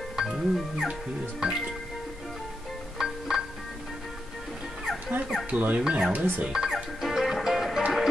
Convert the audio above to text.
No, he is not. Where the blooming hell is he?